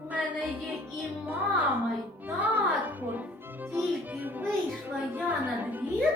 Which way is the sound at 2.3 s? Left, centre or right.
Right.